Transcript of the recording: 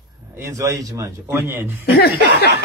Inzwa ichi manje, onion.